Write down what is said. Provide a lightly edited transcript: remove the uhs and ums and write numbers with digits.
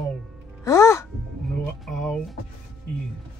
Hã? No, ao, I.